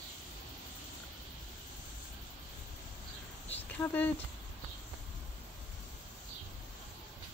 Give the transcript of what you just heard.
She's covered.